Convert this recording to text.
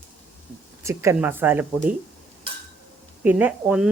chicken മസാലപ്പൊടി, പിന്നെ